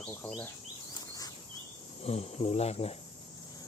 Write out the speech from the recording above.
ของเขานะ ดูรากนะ